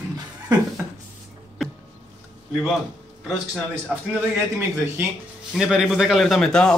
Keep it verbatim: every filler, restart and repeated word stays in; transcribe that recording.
Λοιπόν, πρόσεξε να δεις. Αυτή είναι εδώ η έτοιμη εκδοχή. Είναι περίπου δέκα λεπτά μετά.